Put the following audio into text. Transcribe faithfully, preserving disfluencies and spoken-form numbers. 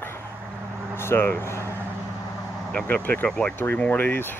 So I'm gonna pick up like three more of these.